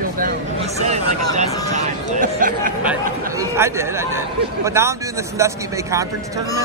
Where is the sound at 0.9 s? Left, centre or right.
Right.